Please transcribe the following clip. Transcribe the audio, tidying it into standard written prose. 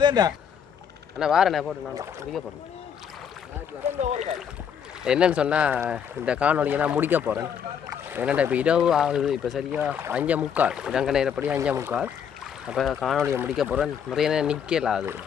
அண்ணா வாரேண்ணே, போட்டு நான் முடிக்க போகிறேன். என்னன்னு சொன்னால் இந்த காணொலியை நான் முடிக்க போகிறேன். என்னடா இப்போ இரவு ஆகுது, இப்போ சரியாக 5:45, இலங்கை நேரப்படி 5:45. அப்போ காணொலியை முடிக்க போகிறேன். நிறைய நேரம் நிற்கல அது.